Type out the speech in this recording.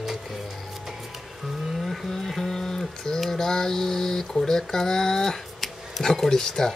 つらい。これかな。残り下。